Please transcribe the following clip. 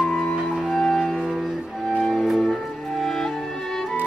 (no speech)